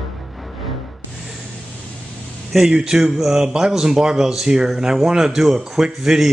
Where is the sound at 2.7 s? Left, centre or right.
Right.